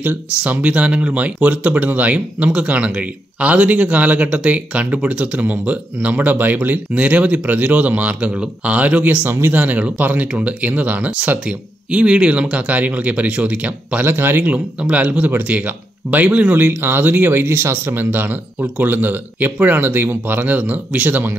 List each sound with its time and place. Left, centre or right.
0.4 s speech: centre
14.0 s speech: right
14.5 s speech: centre